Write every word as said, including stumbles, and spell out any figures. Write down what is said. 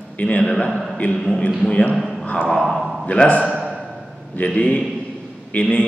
Ini adalah ilmu-ilmu yang haram. Jelas? Jadi ini.